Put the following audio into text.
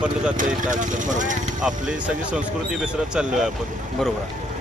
वापरलं जातं इथं आजकाल. बरोबर. आपली सगळी संस्कृती विसरत चाललोय आपण. बरोबर आहे.